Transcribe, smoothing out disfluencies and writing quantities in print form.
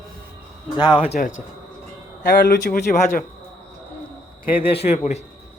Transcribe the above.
যা হয়েছে হয়েছে, এবার লুচি ফুচি ভাজো, খেয়ে দিয়ে শুয়ে পড়ি।